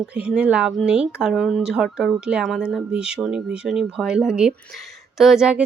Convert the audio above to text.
মুখে এনে লাভ নেই, কারণ ঝড় টড় উঠলে আমাদের না ভীষণই ভীষণই ভয় লাগে। তো যাকে।